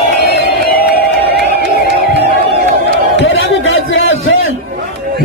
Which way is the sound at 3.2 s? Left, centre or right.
Left.